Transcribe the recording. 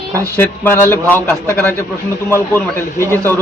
म्हणजे शेतमालाले भाव, कास्तकाराचे प्रश्न तुम्हाला कोण वाटेल हे जे?